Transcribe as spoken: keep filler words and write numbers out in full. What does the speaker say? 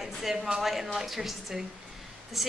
And save more light and electricity. The